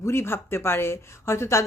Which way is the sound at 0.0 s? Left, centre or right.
Left.